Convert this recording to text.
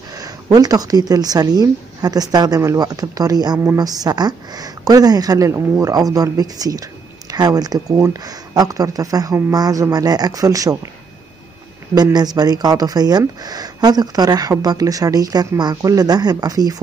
والتخطيط السليم. هتستخدم الوقت بطريقة منسقة، كل ده هيخلي الأمور أفضل بكتير. حاول تكون أكتر تفهم مع زملائك في الشغل. بالنسبة ليك عاطفيا، هتقترح حبك لشريكك، مع كل ده هيبقى فيه.